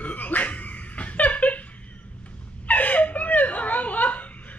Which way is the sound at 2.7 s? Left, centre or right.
Left.